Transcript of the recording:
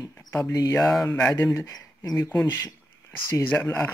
الطابليه، عدم ما يكونش استهزاء بالآخر.